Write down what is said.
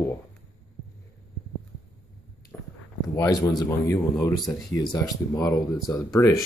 The wise ones among you will notice that he is actually modeled as a British.